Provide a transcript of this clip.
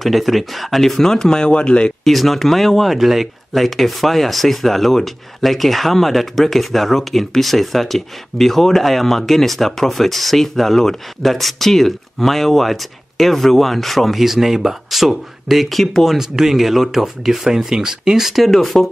23. And if not my word like, is not my word like a fire, saith the Lord, like a hammer that breaketh the rock in pieces. 30. Behold, I am against the prophets, saith the Lord, that steal my words, every one from his neighbor. So they keep on doing a lot of different things. Instead of